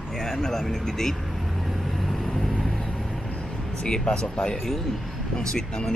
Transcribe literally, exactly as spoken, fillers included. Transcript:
Ayan, marami nagdi-date. Sige, pasok tayo. Yun, ang sweet naman.